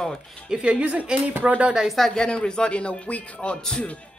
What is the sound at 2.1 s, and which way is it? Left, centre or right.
Speech, left.